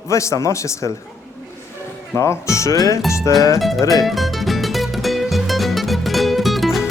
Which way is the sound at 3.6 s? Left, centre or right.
Centre.